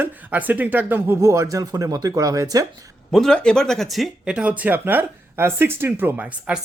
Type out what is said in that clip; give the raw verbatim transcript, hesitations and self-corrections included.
আর সেটিংটা একদম হুবহু অরিজিনাল ফোনের মতোই করা হয়েছে। বন্ধুরা, এবার দেখাচ্ছি, এটা হচ্ছে আপনার sixteen pro max. আর।